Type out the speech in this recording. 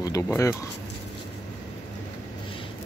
В Дубаях.